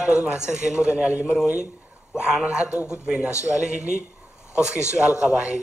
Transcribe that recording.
Baad u mahadsantihiin, mudane aliyo marweyn. Waxaanan hadda u gudbaynaa su-aalihiinii. Qofkii su-aal qabaahi.